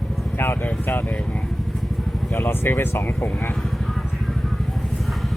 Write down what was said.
เจ้าเดิมเจ้าเดิมฮะ เดี๋ยวเราซื้อไปสองถุงฮะ